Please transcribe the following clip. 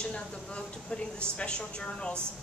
Of the book to putting the special journals.